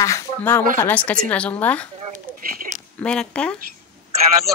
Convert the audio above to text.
Ma angma kal·na sikachim na·songba? Mairaka?